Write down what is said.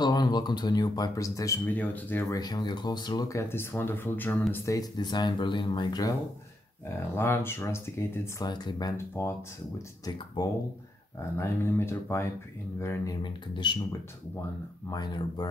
Hello and welcome to a new pipe presentation video. Today we're having a closer look at this wonderful German estate design Berlin Maigrell. A large, rusticated, slightly bent pot with thick bowl, a 9mm pipe in very near mint condition with one minor burn.